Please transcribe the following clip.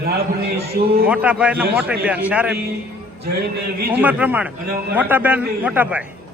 મોટા ભાઈ ને મોટી બેન, ચારે ઉંમર પ્રમાણે મોટા બેન મોટા ભાઈ.